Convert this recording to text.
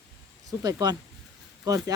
ซุปไปก่อน ก่อนสิ